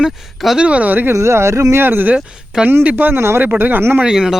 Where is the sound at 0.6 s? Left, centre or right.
Right.